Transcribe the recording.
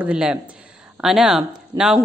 இல்லை. ஆனால் நான்.